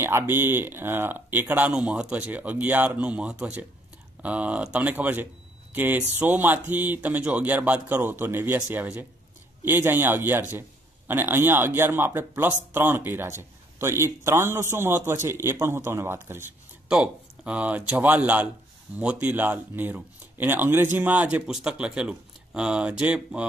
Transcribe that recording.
આ બે એકડાનું મહત્વ છે, 11નું મહત્વ છે. તમને ખબર છે કે 100માંથી તમે જો 11 બાદ કરો તો 89 આવે છે. એ જ અહીંયા 11 છે અને અહીંયા 11માં આપણે પ્લસ 3 કર્યા છે, તો એ 3નું શું મહત્વ છે એ પણ હું તમને વાત કરીશ. તો જવાહરલાલ મોતીલાલ નહેરુ, એને અંગ્રેજીમાં જે પુસ્તક લખેલું, જે